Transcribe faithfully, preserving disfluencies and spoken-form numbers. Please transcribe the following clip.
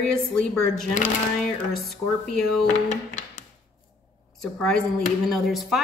Libra, Gemini, or Scorpio. Surprisingly, even though there's five.